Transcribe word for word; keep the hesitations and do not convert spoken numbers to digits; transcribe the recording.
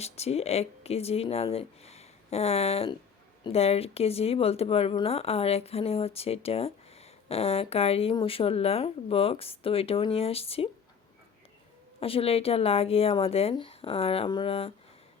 আসছি এক কেজি না দেড় কেজি বলতে পারবো না। আর এখানে হচ্ছে এটা কারি মশলার বক্স, তো এটাও নিয়ে আসছি। আসলে এটা লাগে আমাদের, আর আমরা।